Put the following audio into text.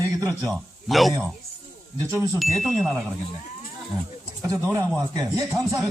얘기 들었죠? 안 해요. 이제 좀 있으면 대통령 하라 그러겠네. 네. 어쨌든 노래 한 곡 할게요. 예, 감사합니다.